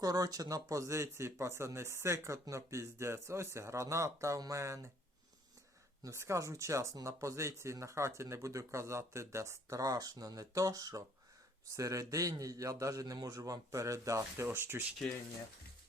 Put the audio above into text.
Коротше, на позиції, пацани, сикотно піздець. Ось граната в мене. Ну, скажу чесно, на позиції на хаті не буду казати, де страшно, не то що. Всередині я навіть не можу вам передати ощущення.